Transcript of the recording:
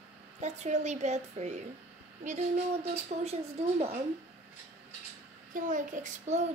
That's really bad for you. You don't know what those potions do, Mom. You can like explode.